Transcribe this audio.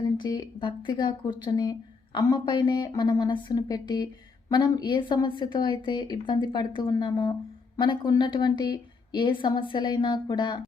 భక్తిగా కూర్చొని అమ్మపైనే మన మనస్సును పెట్టి మనం ఏ సమస్యతో అయితే ఇబ్బంది పడుతూ ఉన్నామో, మనకు ఉన్నటువంటి ఏ సమస్యలైనా కూడా.